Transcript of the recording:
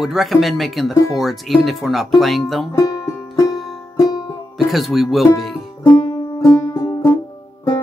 Would recommend making the chords even if we're not playing them, because we will be.